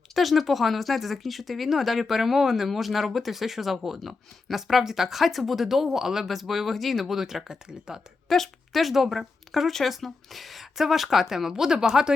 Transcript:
Теж непогано, ви знаєте, закінчити війну, а далі перемовини, можна робити все, що завгодно. Насправді так, хай це буде довго, але без бойових дій не будуть ракети літати. Теж добре, кажу чесно. Це важка тема, буде багато.